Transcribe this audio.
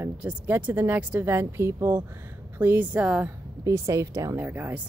Just get to the next event, people. Please be safe down there, guys.